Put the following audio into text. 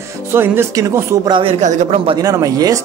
So இந்த ஸ்கின்னுக்கும் சூப்பராகவே இருக்குது. அதுக்கப்புறம் பார்த்தீங்கன்னா நம்ம ஏஸ்.